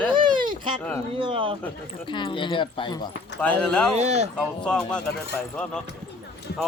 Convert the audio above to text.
ยคักอีหลีว่ะ กับข้าวนะ เลือดไปบ่ ไปแล้วเขาซ่องมากก็ได้ไปตัวเนาะ